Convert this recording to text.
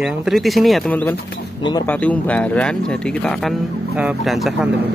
Yang teritis ini ya teman-teman. Ini merpati umbaran, jadi kita akan berancakan teman-teman.